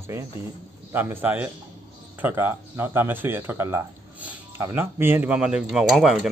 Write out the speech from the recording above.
ဆိုရင်ဒီ thermistor ရဲ့ထွက်ကနော် thermal switch ရဲ့ထွက်ကလာဟုတ်ပြီနော်။ပြီးရင်ဒီမှာ1 coil ကိုကျွန်